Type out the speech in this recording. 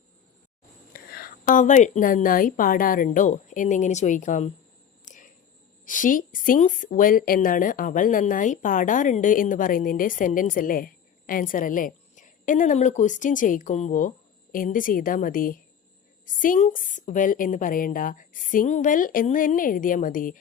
അവൾ നന്നായി പാടാറുണ്ടോ എന്നെങ്ങനെ ചോദിക്കാം? She sings well എന്നാണ് അവൾ നന്നായി പാടാറുണ്ട് എന്ന് പറയുന്നതിന്റെ സെൻറ്റൻസ് അല്ലേ, ആൻസർ അല്ലേ? എന്നാൽ നമ്മൾ ക്വസ്റ്റ്യൻ ചെയ്യിക്കുമ്പോൾ എന്ത് ചെയ്താൽ മതി? സിങ്സ് വെൽ എന്ന് പറയണ്ട, സിങ് വെൽ എന്ന് തന്നെ എഴുതിയാൽ മതി.